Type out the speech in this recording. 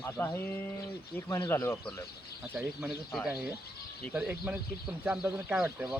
आता हे एक महिने झालं वापरलं आपण. अच्छा, एक महिन्याचं पीक आहे. तर एक महिन्याचं पीक तुमच्या अंदाजाने काय वाटतंय बा?